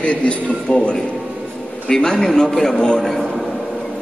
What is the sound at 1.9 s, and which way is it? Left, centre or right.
Speech, centre.